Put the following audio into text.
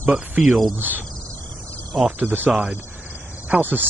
but fields off to the side. House is